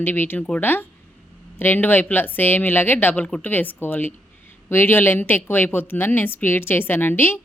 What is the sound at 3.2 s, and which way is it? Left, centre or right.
Speech, left.